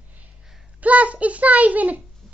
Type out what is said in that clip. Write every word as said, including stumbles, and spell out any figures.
Plus, it's not even a